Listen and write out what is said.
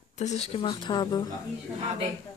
Das ich gemacht habe.